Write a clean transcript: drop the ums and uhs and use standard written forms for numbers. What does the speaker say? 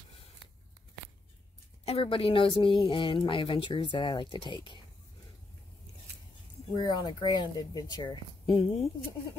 Everybody knows me and my adventures that I like to take. We're on a grand adventure. Mm-hmm.